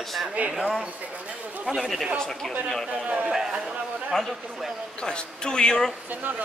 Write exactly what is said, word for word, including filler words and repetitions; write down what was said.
No? Quanto vendete questo al chilo, signore, pomodori? Quanto? Cost two euro.